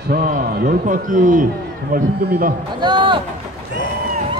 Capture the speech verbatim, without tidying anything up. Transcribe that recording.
자, 열 바퀴 정말 힘듭니다. 가자!